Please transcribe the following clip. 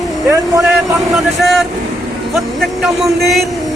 এরপরে বাংলাদেশের প্রত্যেকটা মন্দির।